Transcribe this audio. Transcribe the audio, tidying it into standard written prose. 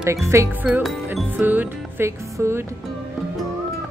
Like fake fruit and food, fake food.